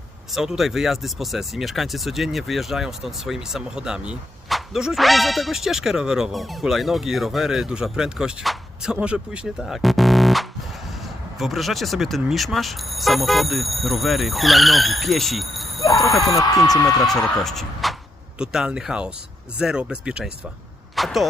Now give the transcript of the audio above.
Są tutaj wyjazdy z posesji, mieszkańcy codziennie wyjeżdżają stąd swoimi samochodami. Dorzućmy więc do tego ścieżkę rowerową. Hulajnogi, rowery, duża prędkość. Co może pójść nie tak? Wyobrażacie sobie ten miszmasz? Samochody, rowery, hulajnogi, piesi. Na trochę ponad 5 metrach szerokości. Totalny chaos, zero bezpieczeństwa. A to